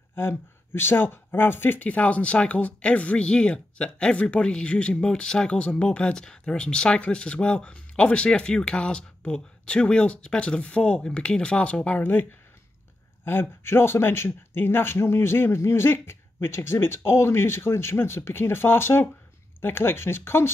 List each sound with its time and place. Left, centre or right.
0.1 s speech: left